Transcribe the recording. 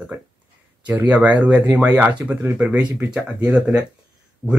ചെറിയ വയറുവേദനയുമായി ആശുപത്രിയിൽ പ്രവേശിപ്പിച്ച അദ്ദേഹത്തിന്.